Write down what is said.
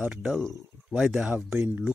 Are dull? Why they have been.